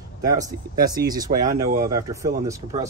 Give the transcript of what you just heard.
That's the easiest way I know of after filling this compressor.